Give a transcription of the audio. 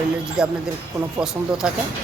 যদি আপনাদের কোনো পছন্দ থাকে।